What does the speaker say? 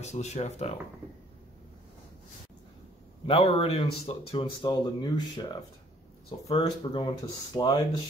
Rest of the shaft out. Now we're ready to install the new shaft. So first we're going to slide the